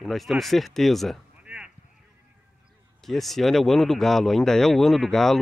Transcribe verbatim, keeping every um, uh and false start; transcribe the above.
E nós temos certeza que esse ano é o ano do Galo, ainda é o ano do Galo.